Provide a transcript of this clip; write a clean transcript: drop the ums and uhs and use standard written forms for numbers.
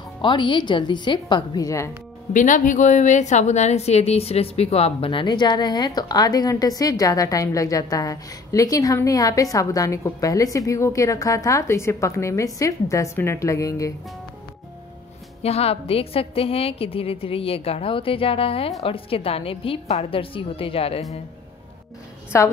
और ये जल्दी से पक भी जाए। बिना भिगोए हुए साबूदाने से यदि इस रेसिपी को आप बनाने जा रहे हैं तो आधे घंटे से ज़्यादा टाइम लग जाता है, लेकिन हमने यहाँ पे साबूदाने को पहले से भिगो के रखा था तो इसे पकने में सिर्फ 10 मिनट लगेंगे। यहाँ आप देख सकते हैं कि धीरे धीरे ये गाढ़ा होते जा रहा है और इसके दाने भी पारदर्शी होते जा रहे हैं।